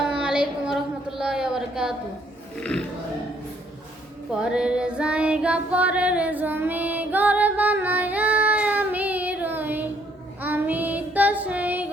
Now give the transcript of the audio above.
আলাইকুম রহমতুল্লাহ বারকাতু। পরের জায়গা পরের জমি ঘর বানায়া আমি রই, আমি তো সেই।